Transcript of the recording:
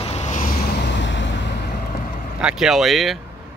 A Kel aí.